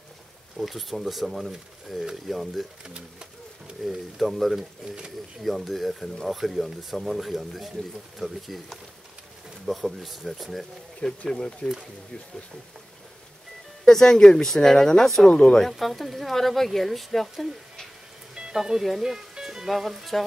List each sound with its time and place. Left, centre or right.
0.6 s speech: centre
2.8 s speech: right
3.8 s speech: centre
9.7 s speech: centre
11.1 s speech: centre
13.8 s speech: centre
15.7 s speech: centre
18.3 s a sound: centre
18.6 s speech: centre
19.1 s music: centre
19.7 s speech: centre